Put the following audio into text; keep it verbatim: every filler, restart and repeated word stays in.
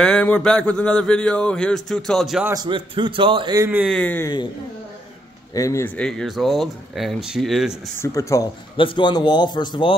And we're back with another video. Here's Too Tall Josh with Too Tall Amy. Amy is eight years old and she is super tall. Let's go on the wall first of all.